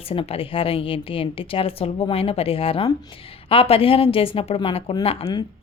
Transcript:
పరిహారం ఏంటి అంటే చాలా సులభమైన పరిహారం. ఆ పరిహారం చేసినప్పుడు మనకున్న